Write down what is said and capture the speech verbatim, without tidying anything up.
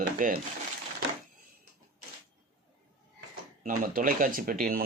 நம்ம தொலைக்காட்சி பெட்டியின் முன்.